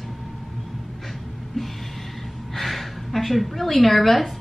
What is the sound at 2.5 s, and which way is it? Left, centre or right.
A woman's voice, centre.